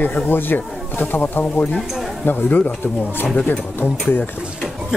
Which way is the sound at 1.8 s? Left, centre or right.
Centre.